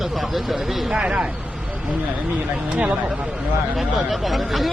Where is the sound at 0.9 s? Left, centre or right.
Right.